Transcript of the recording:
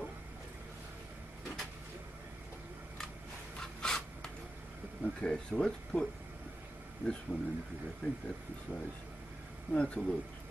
Okay, so let's put this one in because I think that's the size. Well, that's a little.